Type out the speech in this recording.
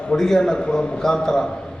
ಕೊಡುಗೆಯನ್ನು ಕೊಡೋ ಮುಖಾಂತರ.